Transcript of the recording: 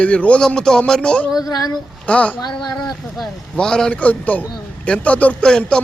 ఇది రోజు అమ్ముతావా మరి నువ్వు? రోజు రాను, వారం వారం వస్తా సార్. వారానికి అమ్ముతావు. ఎంత దొరుకుతాయి? ఎంత?